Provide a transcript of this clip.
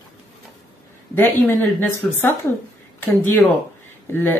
دائما البنات في البساطل كنديروا.